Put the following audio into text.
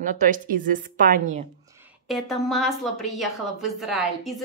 Ну, то есть из Испании. Это масло приехало в Израиль из